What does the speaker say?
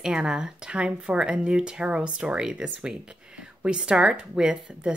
Anna, time for a new tarot story this week. We start with the